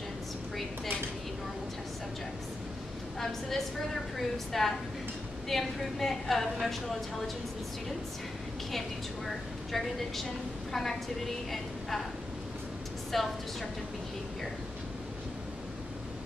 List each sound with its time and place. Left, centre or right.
3.2 s a woman's voice: centre
8.7 s a woman's voice: centre
13.1 s a woman's voice: centre